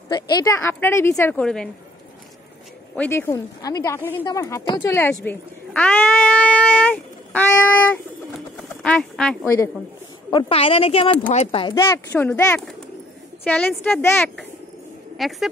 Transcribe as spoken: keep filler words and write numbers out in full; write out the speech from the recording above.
তো এটা আপনারাই বিচার করবেন। ওই দেখুন, আমি ডাকলে কিন্তু আমার হাতেও চলে আসবে। আয় আয় আয় আয় আয় আয় আয় আয় আয় আয়। ওই দেখুন, ওর পায়রা নাকি আমার ভয় পায়। দেখ সোনু, দেখ চ্যালেঞ্জটা দেখ, অ্যাকসেপ্ট।